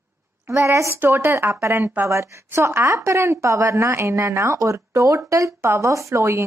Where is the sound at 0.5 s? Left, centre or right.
Right.